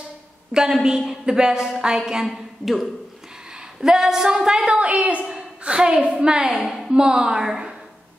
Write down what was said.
Gonna be the best I can do. The song title is Geef Mij Maar.